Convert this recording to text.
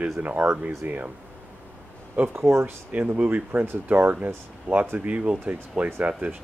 Is an art museum. Of course, in the movie Prince of Darkness, lots of evil takes place at this